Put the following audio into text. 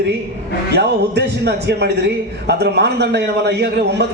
ಯಾವ ಉದ್ದೇಶದಿಂದ ಹಂಚಿಕೆ ಮಾಡಿದಿರಿ, ಅದರ ಮಾನದಂಡ ಏನವನ್ನ ಈಗಾಗಲೇ 9.